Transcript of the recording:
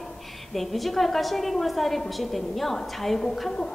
네, 뮤지컬과 실기고사를 보실 때는요, 자유곡 한 곡.